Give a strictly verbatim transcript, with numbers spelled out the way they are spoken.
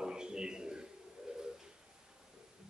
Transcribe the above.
És néző.